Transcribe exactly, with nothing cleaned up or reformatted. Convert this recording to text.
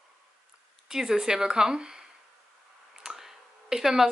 dieses hier bekommen. Ich bin mal